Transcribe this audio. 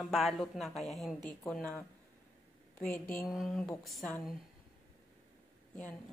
Balot na kaya hindi ko na pwedeng buksan. Yan.